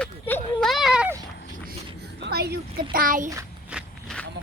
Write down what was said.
ว้า ไปดูกระต่าย